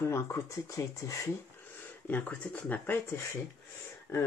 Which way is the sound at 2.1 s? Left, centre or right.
Left.